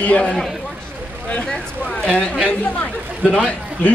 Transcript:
And the night.